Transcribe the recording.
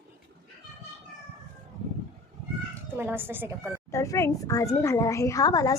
तुम्हाला मस्त सेटअप करू. तर फ्रेंड्स, आज मी घालणार आहे हा वाला.